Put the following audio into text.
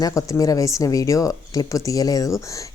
కొత్తిమీర వేసిన video clip తీయలేదు.